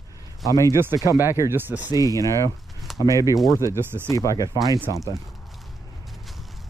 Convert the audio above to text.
I mean, just to come back here just to see, you know. I mean, it'd be worth it just to see if I could find something.